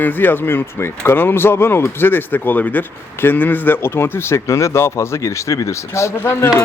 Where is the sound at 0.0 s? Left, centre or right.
Left.